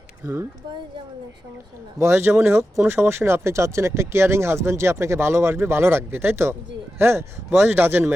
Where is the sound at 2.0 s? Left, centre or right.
Right.